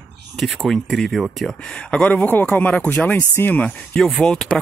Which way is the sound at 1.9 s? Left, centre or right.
Left.